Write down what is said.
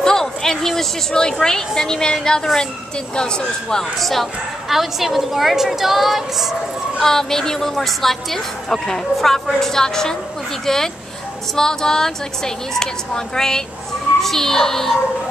Both, and he was just really great. Then he met another and didn't go so as well. So I would say with larger dogs, maybe a little more selective. Okay. Proper introduction would be good. Small dogs, like I say, he gets along great. He